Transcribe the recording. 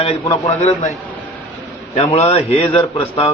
सांगायची पुन्हा पुन्हा गरज नाही. त्यामुळं हे जर प्रस्ताव.